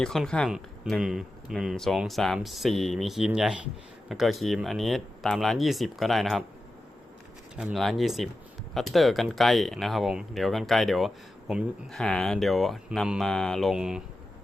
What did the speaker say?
ค่อนข้าง 1 1 2 3 4 มีคีมใหญ่ แล้วก็คีมอันนี้ตามร้าน 20 ก็ได้นะครับ ตามร้าน 20คัตเตอร์กรรไกรนะครับผม เดี๋ยวกรรไกรเดี๋ยวผมหาเดี๋ยวนำมาลง